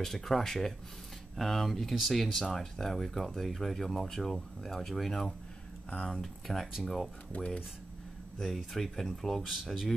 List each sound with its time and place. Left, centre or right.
0.0 s speech: centre
7.3 s speech: left
8.4 s speech: centre
9.6 s speech: centre